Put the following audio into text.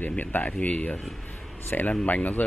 Điểm hiện tại thì sẽ lăn bánh nó rơi.